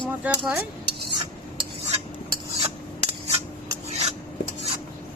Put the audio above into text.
মজা হয়।